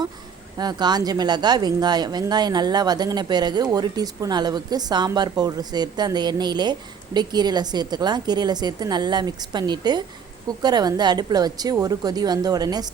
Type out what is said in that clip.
காஞ்ச மிளகாய், வெங்காயம் நல்லா வதங்கின பிறகு 1 டீஸ்பூன் அளவுக்கு சாம்பார் பவுட்ரு சேர்த்து அந்த எண்ணெயிலே அப்படியே கீரையில் சேர்த்துக்கலாம். கீரையில் சேர்த்து நல்லா மிக்ஸ் பண்ணிவிட்டு குக்கரை வந்து அடுப்பில் வச்சு ஒரு கொதி வந்த உடனே.